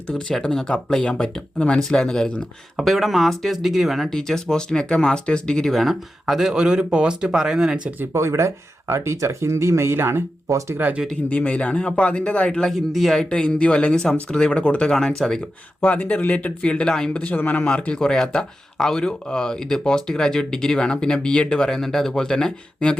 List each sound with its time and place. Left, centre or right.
0.3 s speech: centre
0.9 s speech: centre
2.7 s speech: centre
4.2 s speech: centre
5.7 s speech: centre
8.1 s speech: right
11.3 s speech: left
12.7 s speech: centre
13.3 s speech: left
14.9 s speech: centre
15.8 s speech: left
17.3 s speech: left
17.6 s speech: left
18.0 s speech: centre